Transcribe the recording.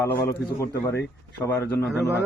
ভালো ভালো কিছু করতে পারি। সবার জন্য ধন্যবাদ।